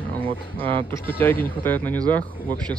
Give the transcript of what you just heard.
Вот. А то, что тяги не хватает на низах, вообще.